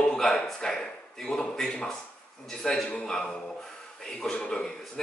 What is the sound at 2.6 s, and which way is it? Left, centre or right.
Speech, centre.